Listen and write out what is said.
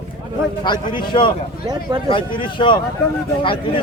3700, 3700, 37।